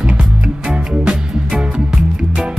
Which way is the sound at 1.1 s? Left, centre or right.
Centre.